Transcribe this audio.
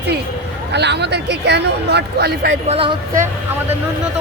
তাহলে আমাদেরকে কেন not qualified বলা হচ্ছে? আমাদের ন্যূনতম।